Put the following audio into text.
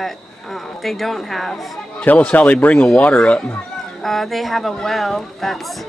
They don't have. Tell us how they bring the water up. They have a well that's